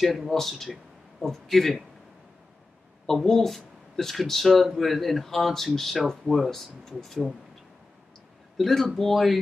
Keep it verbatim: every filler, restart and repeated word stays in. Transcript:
Generosity, of giving. A wolf that's concerned with enhancing self-worth and fulfillment. The little boy.